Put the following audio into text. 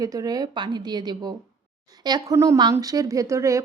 ভেতরে পানি দিয়ে দেব। এখনও মাংসের ভেতরে।